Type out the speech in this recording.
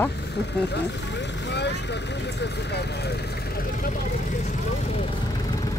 Das ist Milchmais, da drüben ist der Zuckermais.